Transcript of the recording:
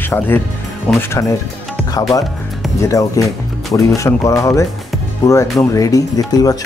সাধের অনুষ্ঠানের খাবার, যেটা ওকে পরিবেশন করা হবে। পুরো একদম রেডি, দেখতেই পাচ্ছ।